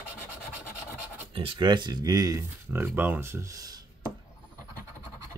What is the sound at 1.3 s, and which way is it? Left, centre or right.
Speech, right.